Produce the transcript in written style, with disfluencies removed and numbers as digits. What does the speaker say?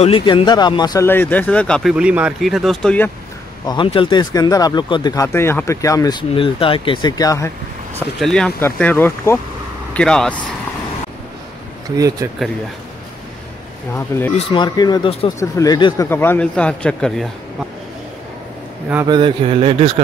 के अंदर आप माशाल्लाह ये देख सकते हैं, काफ़ी बड़ी मार्केट है दोस्तों ये। और हम चलते हैं इसके अंदर, आप लोग को दिखाते हैं यहाँ पे क्या मिलता है, कैसे क्या है। तो चलिए हम करते हैं रोड को क्रॉस। तो ये चेक करिए, यहाँ पे इस मार्केट में दोस्तों सिर्फ लेडीज़ का कपड़ा मिलता है। आप चेक करिए, यहाँ पे देखिए लेडीज़ का।